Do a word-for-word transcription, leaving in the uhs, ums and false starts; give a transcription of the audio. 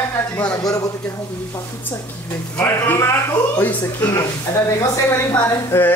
Mano, agora eu vou ter que arrumar limpar tudo isso aqui, velho. Vai, Coronado! Olha isso aqui, mano. Ainda bem que você vai limpar, né? É.